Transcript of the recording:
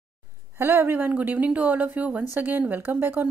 Hello everyone, good evening to all of you. Once again welcome back on